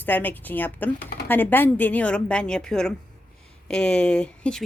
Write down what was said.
Göstermek için yaptım. Hani ben deniyorum, ben yapıyorum. Hiçbir